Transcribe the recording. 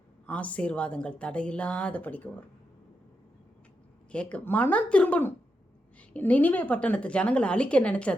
ஆசீர்வாதங்கள் தடையில்லாத படிக்க வரும். கேட்க மனம் திரும்பணும். நினிவே பட்டணத்து ஜனங்களை அழிக்க நினைச்ச.